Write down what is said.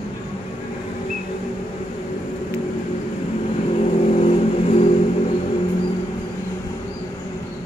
(no speech)